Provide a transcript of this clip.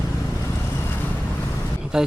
Tayo.